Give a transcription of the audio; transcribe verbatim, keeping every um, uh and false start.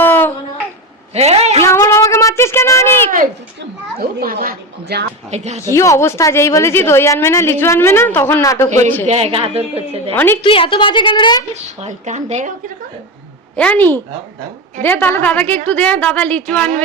তুই আমার বাবাকে মারছিস কেন অনিক? কি অবস্থা, যেই বলেছি দই আনবে না লিচু আনবে না, তখন নাটক করছে। দেখ আদর করছে দেখ। অনিক তুই এত বাজে কেন রে? শয়তান দেখ কিরকম। এ আনি দে তাহলে দাদাকে একটু দে, দাদা লিচু আনবে।